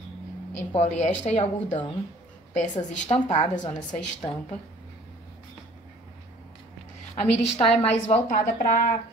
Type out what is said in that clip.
Em poliéster e algodão. Peças estampadas, ó, nessa estampa. A Miristar é mais voltada para